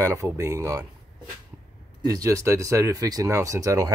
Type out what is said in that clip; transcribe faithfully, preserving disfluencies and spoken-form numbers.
Manifold being on. It's just I decided to fix it now since I don't have.